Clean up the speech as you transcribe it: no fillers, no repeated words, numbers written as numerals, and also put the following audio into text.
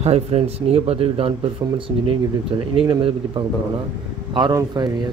Hi friends, நீங்கள் பார்த்துட்டு Don performance engineering YouTube channel. இன்றைக்கி நம்ம எதை பற்றி பார்க்க போகிறோம்னா R15S.